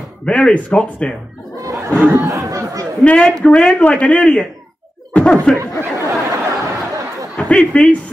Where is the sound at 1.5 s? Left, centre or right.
Right.